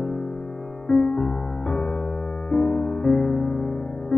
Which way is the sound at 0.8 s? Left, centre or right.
Centre.